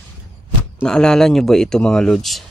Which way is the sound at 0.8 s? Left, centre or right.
Centre.